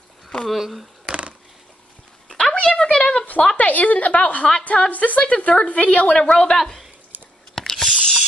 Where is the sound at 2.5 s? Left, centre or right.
Left.